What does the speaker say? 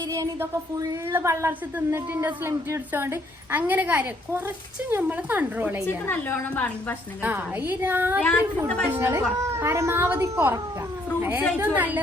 ബിരിയാണി ഇതൊക്കെ ഫുള്ള് പള്ളർച്ച് തിന്നിട്ട് സ്ലിം പിടിച്ചോണ്ട് അങ്ങനെ കാര്യം കുറച്ച് നമ്മൾ കൺട്രോൾ ചെയ്യണം. നല്ലോണം വേണമെങ്കിൽ ഭക്ഷണം. ഈ രാത്രി ഫുഡുകൾ പരമാവധി കുറക്കുക. ഏറ്റവും നല്ല.